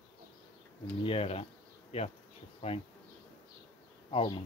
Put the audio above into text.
Cu mierea. Iată ce fain. Au mâncare.